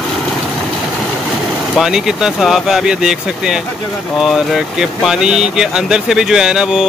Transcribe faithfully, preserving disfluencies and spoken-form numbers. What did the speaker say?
पानी कितना साफ़ है, आप ये देख सकते हैं। और कि पानी के अंदर से भी जो है ना वो।